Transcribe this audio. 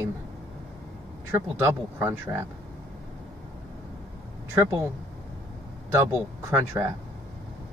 Triple double Crunchwrap. Triple double Crunchwrap.